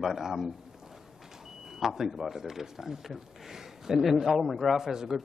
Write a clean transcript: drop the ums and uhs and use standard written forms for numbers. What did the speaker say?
But I'll think about it at this time. Okay. And Alderman Grauff has a good